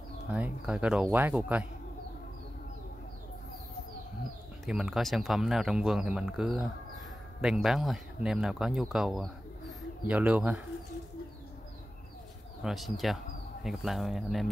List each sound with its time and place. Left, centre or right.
0.3 s speech: centre
4.6 s speech: centre
12.6 s speech: centre